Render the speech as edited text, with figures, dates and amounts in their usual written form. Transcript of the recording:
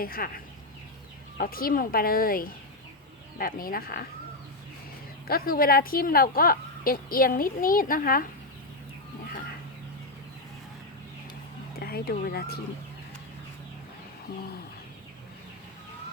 ค่ะ เอาทิ่มลงไปเลย แบบนี้นะคะ ก็คือเวลาทิ่มเราก็เอียงๆนิดๆนะคะ นี่ค่ะ จะให้ดูเวลาทิ่ม นี่